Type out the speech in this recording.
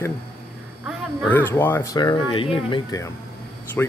I have not. Or his wife, Sarah? Yeah, you need to meet them. Sweet.